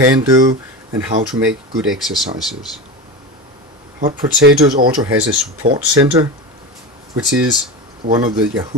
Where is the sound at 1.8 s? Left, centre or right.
Centre.